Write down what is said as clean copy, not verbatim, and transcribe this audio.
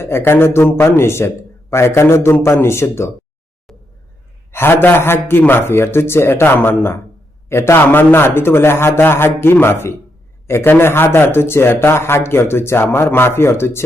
এখানে ধূমপান নিষেধ বা এখানে ধূমপান নিষিদ্ধ। হাদা হাগ্গি মাফি অর্থ হচ্ছে এটা আমার না। এটা আমার না আরবিতে বলে হাদা হাগ্গি মাফি। এখানে হাদা অর্থ হচ্ছে এটা, হাগ্গি অর্থ হচ্ছে আমার, মাফি অর্থ হচ্ছে।